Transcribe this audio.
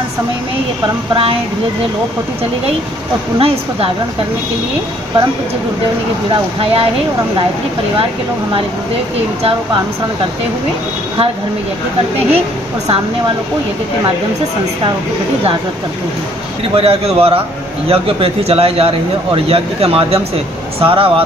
समय में ये परंपराएं धीरे धीरे लोप होती चली गई और पुनः इसको जागरण करने के लिए परम पूज्य गुरुदेव ने ये बीड़ा उठाया है और हम गायत्री परिवार के लोग हमारे गुरुदेव के विचारों का अनुसरण करते हुए हर घर में यज्ञ करते हैं और सामने वालों को यज्ञ के माध्यम से संस्कारों के प्रति जागृत करते हैं। गायत्री परिवार के द्वारा यज्ञ पेथी चलाई जा रही है और यज्ञ के माध्यम से सारा।